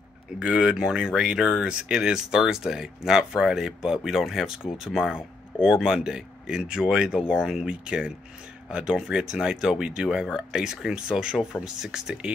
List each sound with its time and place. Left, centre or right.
0.4 s speech: centre